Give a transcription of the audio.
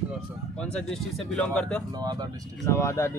कौन सा डिस्ट्रिक्ट से बिलोंग करते हो? नवादा डिस्ट्रिक्ट। नवादा।